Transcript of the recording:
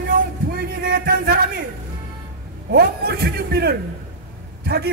대통령 부인이 되겠다는 사람이 업무 추진비를 자기